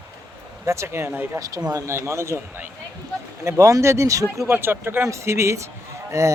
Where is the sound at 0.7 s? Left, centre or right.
Right.